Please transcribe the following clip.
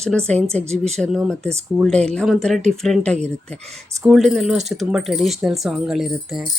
Science ಎಕ್ಸಿಬಿಷನ್ನು ಮತ್ತು school day ಎಲ್ಲ ಒಂಥರ ಡಿಫ್ರೆಂಟಾಗಿರುತ್ತೆ. ಸ್ಕೂಲ್ ಡೇನಲ್ಲೂ ಅಷ್ಟೇ ತುಂಬ ಟ್ರೆಡಿಷ್ನಲ್ ಸಾಂಗ್ಗಳಿರುತ್ತೆ.